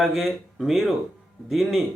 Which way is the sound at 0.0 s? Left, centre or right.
Centre.